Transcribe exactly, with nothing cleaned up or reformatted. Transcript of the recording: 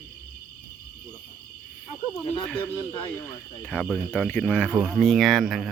เอาคือบ่มี เติมเงินไทยยังว่าใส่ ถ้าเบิ่งตอนขึ้นมาผู้มีงานทาง